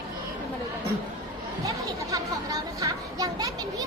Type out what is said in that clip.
และผลิตภัณฑ์ของเรานะคะ ยังได้เป็นที่